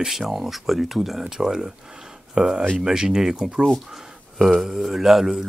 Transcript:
Méfiant, je ne suis pas du tout d'un naturel à imaginer les complots. Là,